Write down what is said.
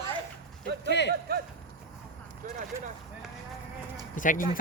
พี่แช็คยิง